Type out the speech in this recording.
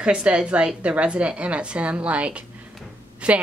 Krista is like the resident MSM like fan.